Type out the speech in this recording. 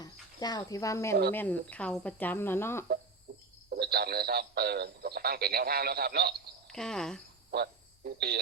เจ้าที่ว่าแม่นแม่นเข้าประจำนะเนาะ ประจำเลยครับ เออก็ฟังเป็นแนวทางเนาะครับเนาะ ค่ะ ว่าที่ปี